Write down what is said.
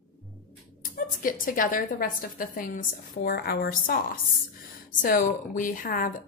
Let's get together the rest of the things for our sauce. So we have